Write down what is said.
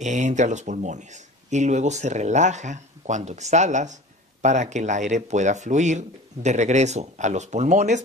Entre a los pulmones y luego se relaja cuando exhalas para que el aire pueda fluir de regreso a los pulmones.